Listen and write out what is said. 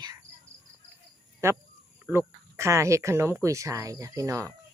กับลูกค้าเฮ็ดขนมกุยช่ายจ้ะพี่น้อง